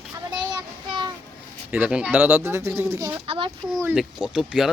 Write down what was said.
আবার এই একটা। এই দেখেন, দাঁড়া দাঁড়া, দেখি দেখি দেখি। আবার ফুল। দেখ কত পেয়ারা।